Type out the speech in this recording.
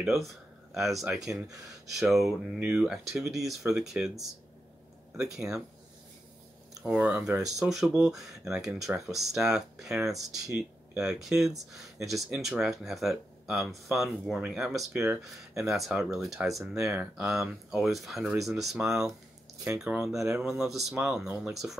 As I can show new activities for the kids at the camp, or I'm very sociable and I can interact with staff, parents, kids, and just interact and have that fun, warming atmosphere, and that's how it really ties in there. Always find a reason to smile. Can't go wrong with that. Everyone loves a smile. No one likes a